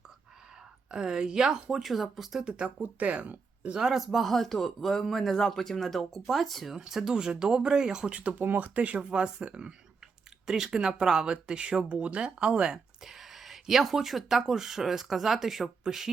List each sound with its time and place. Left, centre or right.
0.9 s speech: centre
2.5 s speech: right
3.8 s speech: centre
6.7 s speech: centre
8.4 s speech: right
10.4 s speech: centre